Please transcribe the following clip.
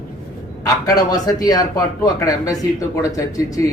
అక్కడ వసతి ఏర్పాట్లు అక్కడ ఎంబసీతో కూడా చర్చించి.